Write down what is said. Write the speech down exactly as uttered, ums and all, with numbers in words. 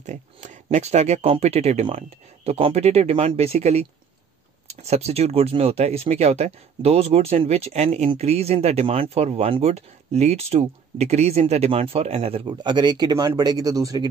हैं। नेक्स्ट आ गया competitive demand. तो competitive demand basically substitute goods में होता है। इसमें क्या होता है, those goods in which an increase in the demand for one good leads to decrease in the demand for another good. अगर एक की डिमांड बढ़ेगी तो दूसरे की।